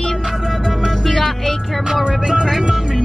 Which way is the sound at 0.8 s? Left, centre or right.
Centre.